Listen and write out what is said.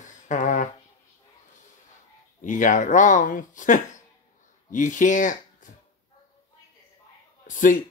You got it wrong. You can't. See,